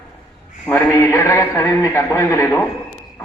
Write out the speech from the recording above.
మరి మీ లీడర్ గారు చదివి మీకు అర్థమైంది లేదు.